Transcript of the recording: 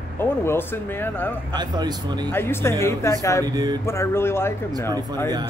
Owen Wilson, man, I thought he's funny. I used to hate that guy, funny dude, but I really like him now. Pretty funny guy.